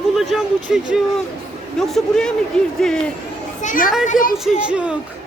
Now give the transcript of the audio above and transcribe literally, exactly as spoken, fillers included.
Bulacağım bu çocuğu. Yoksa buraya mı girdi? Nerede bu çocuk?